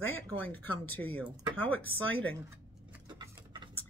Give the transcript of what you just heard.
That going to come to you. How exciting.